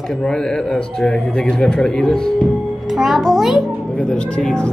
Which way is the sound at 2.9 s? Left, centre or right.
Centre.